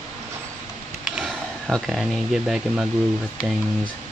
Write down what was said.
Okay, I need to get back in my groove of things.